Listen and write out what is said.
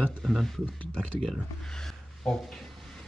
That and then put it back together. Och.